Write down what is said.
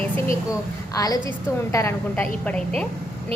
మీకు ఆలోచిస్తూ ఉంటారనుకుంటా ఇప్పుడైతే.